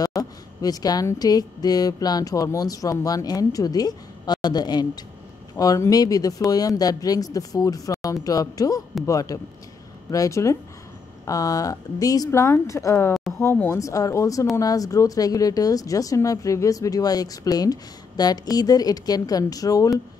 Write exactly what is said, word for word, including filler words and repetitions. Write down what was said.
which can take the plant hormones from one end to the other end, or maybe the phloem that brings the food from top to bottom. Right, children? Uh, these plant uh, hormones are also known as growth regulators. Just in my previous video I explained that either it can control